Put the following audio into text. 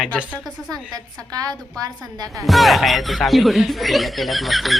Doctor कसं सांगतात, सकाळ, दुपार, संध्याकाळ. गोळ्या खाय तसं आम्ही पेल्या पेल्यात मस्त.